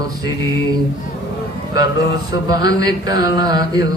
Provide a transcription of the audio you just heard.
Sidin. Qalu subhanaka la.